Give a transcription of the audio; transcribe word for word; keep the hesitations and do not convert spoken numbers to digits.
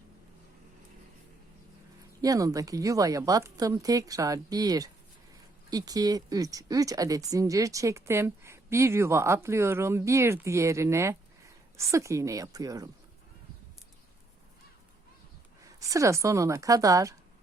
Yanındaki yuvaya battım. Tekrar bir, iki, üç, üç adet zincir çektim. Bir yuva atlıyorum. Bir diğerine sık iğne yapıyorum. Sıra sonuna kadar.